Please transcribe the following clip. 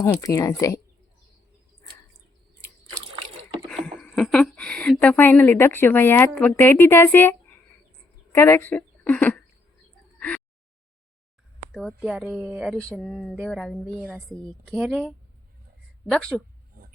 હું ફીણા છે. તો ફાઇનલી દક્ષુભાઈ હાથ પગ ધોઈ દીધા છે કા દક્ષુ? તો અત્યારે હરીશન દેવરાવીને બે આવ્યા છે ઘેરે. દક્ષુ.